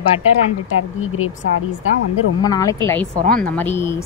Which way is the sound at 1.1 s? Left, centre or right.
Left.